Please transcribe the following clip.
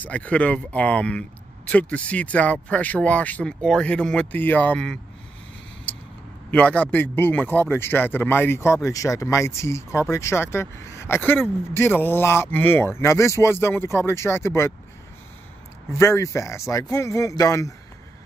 I could have took the seats out, pressure washed them, or hit them with the, you know, I got Big Blue, my carpet extractor, the Mytee carpet extractor, Mytee carpet extractor. I could have did a lot more. Now, this was done with the carpet extractor, but very fast. Like, boom, boom, done.